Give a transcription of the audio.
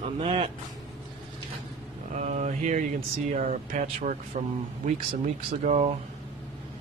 On that. Here you can see our patchwork from weeks and weeks ago.